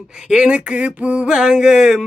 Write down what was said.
எனக்கு பூ வாங்க.